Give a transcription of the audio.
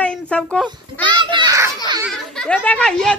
इन सबको। ये देखो, ये।